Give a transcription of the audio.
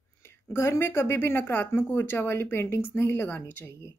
घर में कभी भी नकारात्मक ऊर्जा वाली पेंटिंग्स नहीं लगानी चाहिए।